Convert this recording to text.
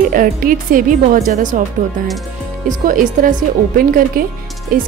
Tit से भी बहुत ज़्यादा सॉफ्ट होता है। इसको इस तरह से ओपन करके।